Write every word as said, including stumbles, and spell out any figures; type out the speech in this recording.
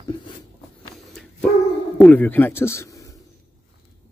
All of your connectors.